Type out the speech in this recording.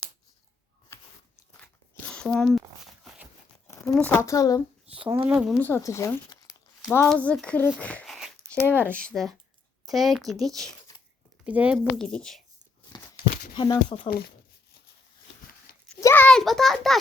Şu an bunu satalım. Sonra bunu satacağım. Bazı kırık şey var işte. T gidik. Bir de bu gidik. Hemen satalım. Gel vatandaş.